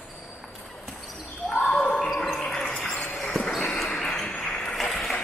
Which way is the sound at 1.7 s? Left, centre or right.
Centre.